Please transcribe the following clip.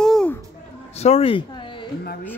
Sorry.